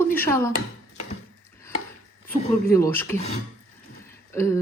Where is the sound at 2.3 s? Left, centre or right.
Left.